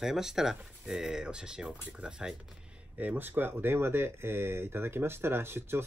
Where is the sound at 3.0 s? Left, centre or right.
Right.